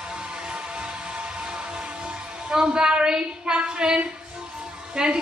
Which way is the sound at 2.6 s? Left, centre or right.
Right.